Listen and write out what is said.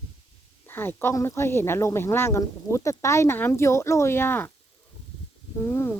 ถ่ายกล้องไม่ค่อยเห็นนะลงไปข้างล่างกันโอ้โหแต่ใต้น้ำเยอะเลยอะ